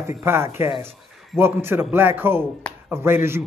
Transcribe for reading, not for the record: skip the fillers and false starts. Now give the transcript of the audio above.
Podcast. Welcome to the black hole of Raiders U.